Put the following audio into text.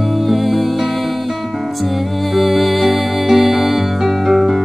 间。